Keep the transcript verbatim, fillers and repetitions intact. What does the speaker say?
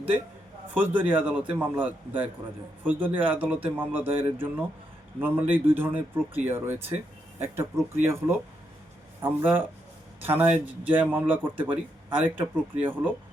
ফৌজদারি আদালতে মামলা দায়ের করা যায়। ফৌজদারি আদালতে মামলা দায়েরের জন্য নর্মালি দুই ধরনের প্রক্রিয়া রয়েছে। একটা প্রক্রিয়া হলো আমরা থানায় যা মামলা করতে পারি, আরেকটা প্রক্রিয়া হলো।